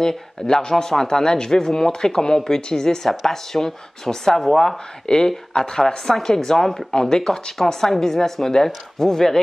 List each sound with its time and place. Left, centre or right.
0.1 s speech: centre
5.0 s speech: left
6.9 s speech: left
7.2 s speech: centre